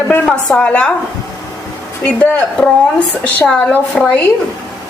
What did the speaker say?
Masala, ഇത് prawns shallow fry.